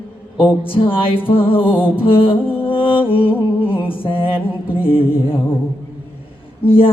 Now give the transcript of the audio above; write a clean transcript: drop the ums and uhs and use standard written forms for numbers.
อกชายเฝ้าเพิงแสนเปลี่ยว